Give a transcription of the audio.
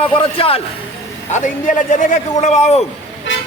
കുറച്ചാൽ അത് ഇന്ത്യയിലെ ജനങ്ങൾക്ക് ഗുണമാവും.